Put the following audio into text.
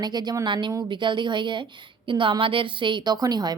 অনেকের যেমন নান্নিমুখ বিকাল দিকে হয়ে যায়, কিন্তু আমাদের সেই তখনই হয়।